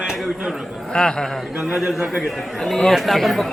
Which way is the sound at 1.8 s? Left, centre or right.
Centre.